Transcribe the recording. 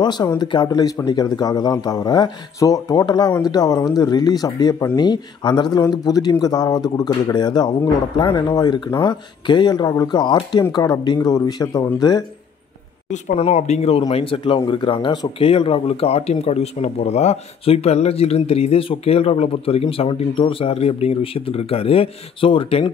ஷோஸை வந்து கேபிட்டலைஸ் பண்ணிக்கிறதுக்காக தான் தவிர, ஸோ டோட்டலாக வந்துட்டு அவரை வந்து ரிலீஸ் அப்படியே பண்ணி அந்த இடத்துல வந்து புது டீமுக்கு தாரவாத்து கொடுக்கறது கிடையாது. அவங்களோட பிளான் என்னவா இருக்குன்னா, கேஎல் ராகுலுக்கு ஆர்டிஎம் கார்டு அப்படிங்கிற ஒரு விஷயத்தை வந்து யூஸ் பண்ணணும் அப்படிங்கிற ஒரு மைண்ட் செட்டில் அவங்க இருக்கிறாங்க. ஸோ கேஎல் ராகுலுக்கு RTM card use பண்ண போகிறதா ஸோ இப்போ எல்எஸ்ஜிலிருந்து தெரியுது. ஸோ கேஎல் ராகுலை பொறுத்த வரைக்கும் 17 crore salary அப்படிங்கிற விஷயத்தில் இருக்கார். ஸோ ஒரு 10